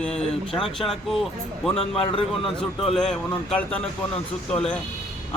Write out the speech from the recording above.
ಕ್ಷಣ ಕ್ಷಣಕ್ಕೂ ಒಂದೊಂದು ಮರ್ಡ್ರಿಗೆ ಒಂದೊಂದು ಸುಟ್ಟೋಲೆ, ಒಂದೊಂದು ಕಳ್ತನಕ್ಕೆ ಒಂದೊಂದು ಸುತ್ತೋಲೆ.